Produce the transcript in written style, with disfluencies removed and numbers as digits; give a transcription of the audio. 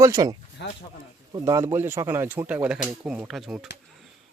বলছেন? হ্যাঁ, ছখানা আছে। তো দাঁত বলছে ছখানা। ঝুঁটটা একবার দেখানি, খুব মোটা ঝুঁট।